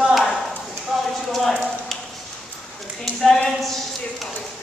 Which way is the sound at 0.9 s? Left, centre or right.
Centre.